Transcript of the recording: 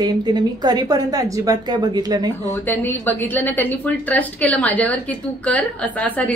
Same तिने मी करीपर्यंत अजिबात काय बघितलं नाही. हो, त्यांनी बघितलं नाही, त्यांनी फुल ट्रस्ट केलं माझ्यावर की तू कर, असा असा.